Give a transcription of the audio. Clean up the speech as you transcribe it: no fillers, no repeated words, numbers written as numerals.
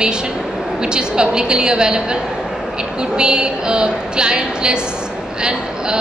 Which is publicly available. It could be client lists and